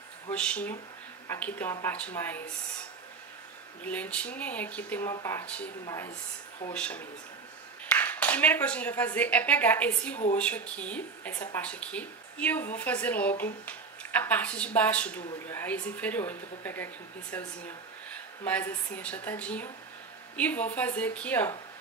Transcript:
Roxinho. Aqui tem uma parte mais brilhantinha e aqui tem uma parte mais roxa mesmo. A primeira coisa que a gente vai fazer é pegar esse roxo aqui, essa parte aqui, e eu vou fazer logo a parte de baixo do olho, a raiz inferior. Então eu vou pegar aqui um pincelzinho mais assim achatadinho e vou fazer aqui, ó,